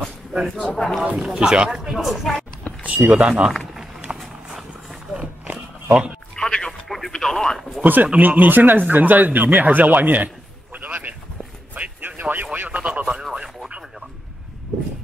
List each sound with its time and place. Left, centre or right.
0.3 s speech: centre
0.7 s speech: centre
1.1 s speech: centre
2.7 s power windows: left
3.2 s speech: right
4.2 s run: centre
5.9 s speech: right
6.3 s a sound: centre
6.9 s a sound: centre
7.8 s speech: right
11.7 s a sound: right
12.5 s radio: right
13.1 s radio: centre